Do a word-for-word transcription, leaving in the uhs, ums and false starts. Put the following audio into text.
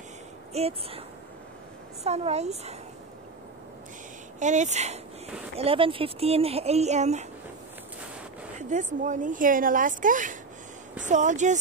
It's sunrise and it's eleven fifteen A M this morning here in Alaska. So I'll just